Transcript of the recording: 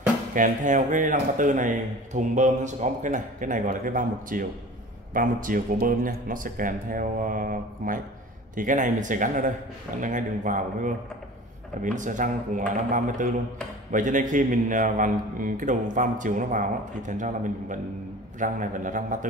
Kèm theo cái răng 34 này, thùng bơm nó sẽ có một cái này gọi là cái van một chiều, van một chiều của bơm nha, nó sẽ kèm theo máy. Thì cái này mình sẽ gắn ở đây, gắn ở ngay đường vào của máy bơm, tại vì nó sẽ răng cùng răng 34 luôn. Vậy cho nên khi mình vào cái đầu van một chiều nó vào thì thành ra là mình vẫn răng này vẫn là răng 34.